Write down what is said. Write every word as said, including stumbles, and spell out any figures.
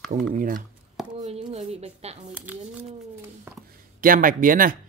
Công dụng như nào? Ôi, những người bị bạch tạng, bạch biến. Kem bạch biến này.